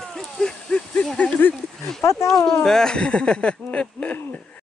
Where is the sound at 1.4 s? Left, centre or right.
Left.